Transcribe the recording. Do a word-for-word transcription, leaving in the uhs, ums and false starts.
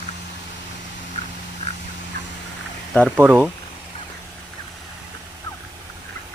তারপরও।